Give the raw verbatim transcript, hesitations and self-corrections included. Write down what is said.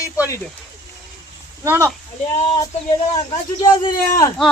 પડી દે. ના. અલ્યા, આ તો બે જણા અંગા છૂટ્યા છે લ્યા.